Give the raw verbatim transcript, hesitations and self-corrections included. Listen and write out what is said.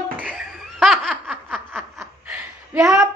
We have.